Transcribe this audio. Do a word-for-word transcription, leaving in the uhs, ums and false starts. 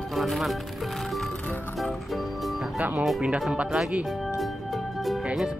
Teman-teman, kakak mau pindah tempat lagi. Kayaknya.